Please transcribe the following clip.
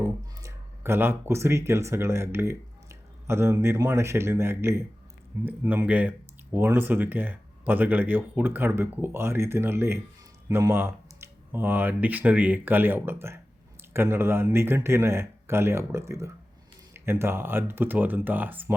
ಕಲಾ ಕುಸುರಿ ಕೆಲಸಗಳೇ ಆಗಲಿ, ಅದರ ನಿರ್ಮಾಣ ಶೈಲಿನೇ ಆಗಲಿ, ನಮಗೆ ವರ್ಣಿಸೋದಕ್ಕೆ ಪದಗಳಿಗೆ ಹುಡುಕಾಡಬೇಕು. ಆ ರೀತಿಯಲ್ಲಿ ನಮ್ಮ ಡಿಕ್ಷನರಿ ಖಾಲಿ ಆಗ್ಬಿಡುತ್ತೆ, ಕನ್ನಡದ ನಿಘಂಟಿನೇ ಖಾಲಿ ಆಗ್ಬಿಡುತ್ತೆ. ಇದು ಎಂಥ ಅದ್ಭುತವಾದಂಥ.